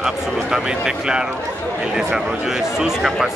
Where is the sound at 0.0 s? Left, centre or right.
Centre.